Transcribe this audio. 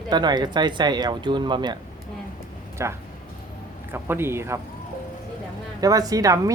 ตาหน่อยก็ใส่ L จูนบ่แม่ แม่น จ้ะกับพอดีครับ สีดำงาม แต่ว่าสีดำมี